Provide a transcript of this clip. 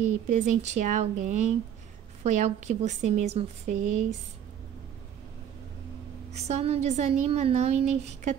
presentear alguém, foi algo que você mesmo fez. Só não desanima não e nem fica